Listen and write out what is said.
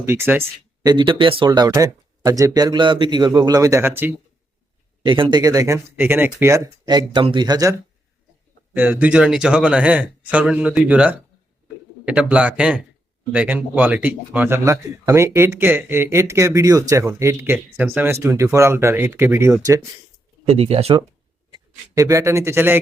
Big size. এই দুইটা pair sold out. হ্যাঁ, আর যে পেয়ারগুলো বিক্রি করবো ওগুলো আমি দেখাচ্ছি। এখান থেকে দেখেন, এখানে এক পেয়ার একদম 2000, দুই জোড়া নিচে হবে না। হ্যাঁ, সর্বনিম্ন দুই জোড়া। এটা ব্ল্যাক। হ্যাঁ, দেখেন কোয়ালিটি মাশাআল্লাহ। আমি 8K video হচ্ছে এখন, 8K Samsung S24 আলট্রার 8K video হচ্ছে। এদিকে আসো, এই পেয়ারটা নিতে চাইলে।